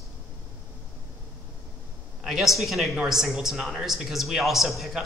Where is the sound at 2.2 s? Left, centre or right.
Centre.